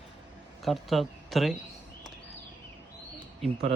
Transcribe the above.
Карта 3.